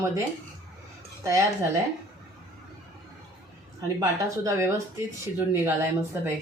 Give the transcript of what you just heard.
मध्ये तयार झालाय आणि बाटासुद्धा व्यवस्थित शिजून निघालाय मस्तपैकी.